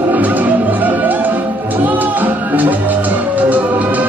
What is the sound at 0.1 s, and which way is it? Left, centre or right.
Music, right.